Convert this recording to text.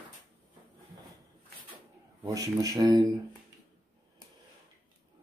Washing machine.